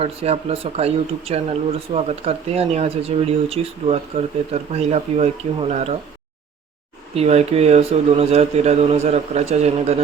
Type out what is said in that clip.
खडसे आपलं सखा यूट्यूब चॅनलवर स्वागत करते आणि आजच्या व्हिडिओची सुरुवात करते. तर पहिला PYQ होणार PYQ ASO 2013-2011च्या जनगणना.